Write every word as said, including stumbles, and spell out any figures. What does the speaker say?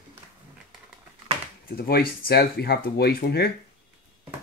The device itself, we have the white one here.